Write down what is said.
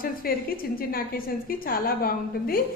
ఫేర్కి చిన్న చిన్న అకేషన్స్కి చాలా బాగుంటుంది.